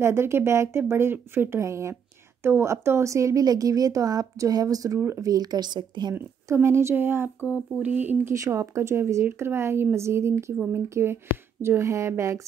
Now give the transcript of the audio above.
Leather के bag थे, बड़े फिट रहे हैं। तो अब तो सेल भी लगी हुई है, तो आप जो है वो ज़रूर अवेल कर सकते हैं। तो मैंने जो है आपको पूरी इनकी शॉप का जो है विज़िट करवाया। ये मज़ीद इनकी वुमेन के जो है बैग्स।